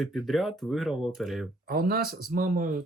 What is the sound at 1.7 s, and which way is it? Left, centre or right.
Speech, right.